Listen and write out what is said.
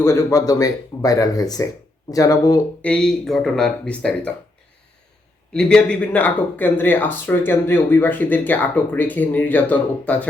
যোগাযোগ মাধ্যমে ভাইরাল হয়েছে। জানাবো এই ঘটনার বিস্তারিত। লিবিয়ার বিভিন্ন আটক কেন্দ্রে, আশ্রয় কেন্দ্রে অভিবাসীদেরকে আটক রেখে নির্যাতন, অত্যাচার।